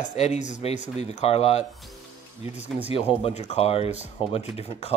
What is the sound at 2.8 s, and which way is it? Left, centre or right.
Speech, centre.